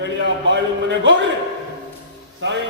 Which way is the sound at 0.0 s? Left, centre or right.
Right.